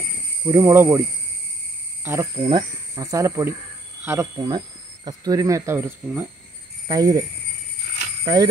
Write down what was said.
കുരുമുളക് പൊടി അര സ്പൂണ്, മസാലപ്പൊടി അര സ്പൂണ്, കസ്തൂരി മേത്ത ഒരു സ്പൂണ്, തൈര്.